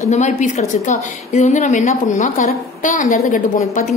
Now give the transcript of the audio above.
இந்த மாதிரி பீஸ் கிடச்சிருக்கா. இது வந்து நம்ம என்ன பண்ணணும்னா கரெக்டாக அந்த இடத்த கட்டு போகணும். பார்த்தீங்கன்னா.